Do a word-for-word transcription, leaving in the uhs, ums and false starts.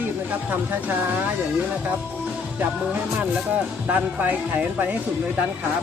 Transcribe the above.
นะครับทำช้าๆอย่างนี้นะครับ จับมือให้มั่นแล้วก็ดันไปแขนไปให้สุดเลยดันขา